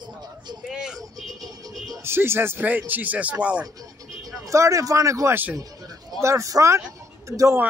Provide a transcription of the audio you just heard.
Spit. She says spit. She says swallow. Third and final question. The front door.